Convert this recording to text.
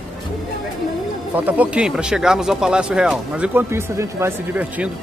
Falta pouquinho para chegarmos ao Palácio Real, mas enquanto isso a gente vai se divertindo.